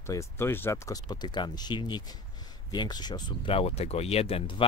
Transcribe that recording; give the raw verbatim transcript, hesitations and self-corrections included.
To jest dość rzadko spotykany silnik. Większość osób brało tego jeden dwa.